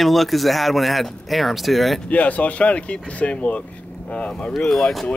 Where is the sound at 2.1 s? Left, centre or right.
Left.